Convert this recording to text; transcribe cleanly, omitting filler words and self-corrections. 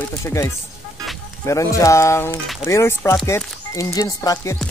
Ito siya guys. Meron siyang rear sprocket, engine sprocket.